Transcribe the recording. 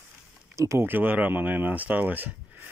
Полкилограмма, наверное, осталось.